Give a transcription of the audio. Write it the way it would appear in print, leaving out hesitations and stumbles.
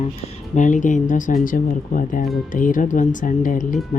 ಬೆಳಗ್ಗೆಯಿಂದ ಸಂಜೆವರೆಗೂ ಅದೇ ಆಗುತ್ತೆ. ಇರೋದು ಒಂದು ಸಂಡೇಯಲ್ಲಿ.